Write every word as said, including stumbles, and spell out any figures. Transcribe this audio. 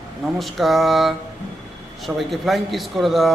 নমস্কার সবাইকে, flying kiss করে দাও।